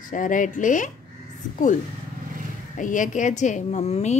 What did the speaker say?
શાળા એટલે સ્કૂલ. અહીંયા કહે છે, મમ્મી.